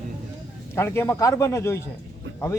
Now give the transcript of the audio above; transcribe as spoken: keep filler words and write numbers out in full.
કારણ કે એમાં કાર્બન જ હોય છે. હવે.